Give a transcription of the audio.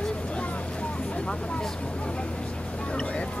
אתה רואה?